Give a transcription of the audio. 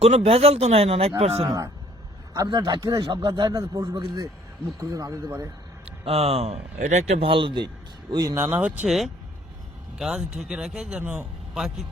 কোনো ভেজাল তো নাই না, 1%। আমি তো ঢাকি নাই, সব গাছ যায় না, পশু পাখিতে মুখ খুঁজে না দিতে পারে। এটা একটা ভালো দিক। ওই নানা হচ্ছে গাছ ঢেকে রাখে যেন পাখি।